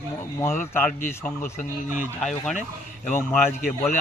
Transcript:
মহারাজ তার যে সঙ্গে সঙ্গে নিয়ে যায় ওখানে এবং মহারাজকে বলে।